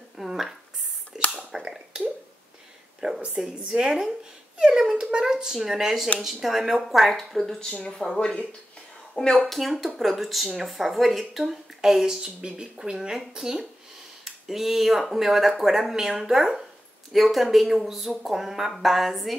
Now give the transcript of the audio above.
Max. Deixa eu apagar aqui pra vocês verem. E ele é muito baratinho, né, gente? Então é meu quarto produtinho favorito. O meu quinto produtinho favorito é este BB Cream aqui. E o meu é da cor amêndoa. Eu também uso como uma base.